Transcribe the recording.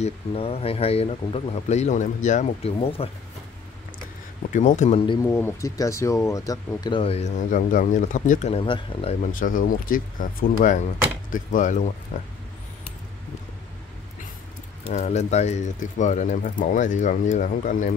Nó hay hay, nó cũng rất là hợp lý luôn em, giá 1,1 triệu thôi. 1,1 triệu thì mình đi mua một chiếc Casio chắc cái đời gần gần như là thấp nhất anh em ha. Đây mình sở hữu một chiếc full vàng tuyệt vời luôn ạ. Lên tay tuyệt vời rồi anh em ha. Mẫu này thì gần như là không có anh em.